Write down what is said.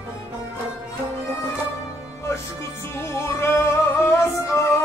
اشکہٕ ژوٗرس۔